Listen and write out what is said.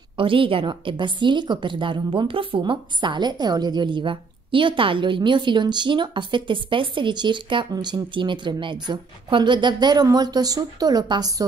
Origano e basilico per dare un buon profumo, sale e olio di oliva. Io taglio il mio filoncino a fette spesse di circa 1,5 cm. Quando è davvero molto asciutto lo passo